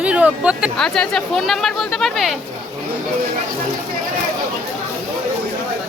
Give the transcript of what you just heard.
তুমি প্রত্যেক, আচ্ছা আচ্ছা, ফোন নাম্বার বলতে পারবে?